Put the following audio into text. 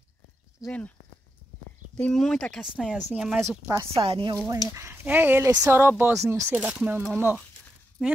Tá vendo? Tem muita castanhazinha, mas o passarinho, é ele, esse orobozinho, sei lá como é o nome, ó.